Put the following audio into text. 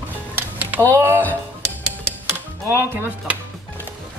와, 개맛있다.